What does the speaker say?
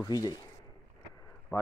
Fiijay.